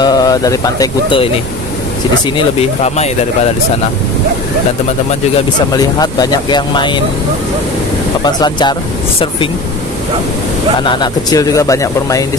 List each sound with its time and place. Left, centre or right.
0.0 s speech: centre
2.3 s speech: left
5.7 s speech: centre
8.2 s speech: centre
10.8 s speech: centre